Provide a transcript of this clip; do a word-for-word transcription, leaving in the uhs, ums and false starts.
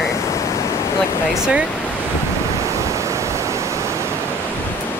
And like nicer.